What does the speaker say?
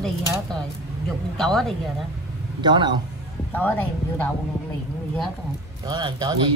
Đi hết rồi, dục chó đi rồi đó. Chó nào? Chó đây vô đầu liền đi hết rồi. Chó là chó này.